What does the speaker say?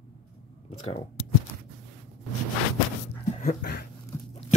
Let's go.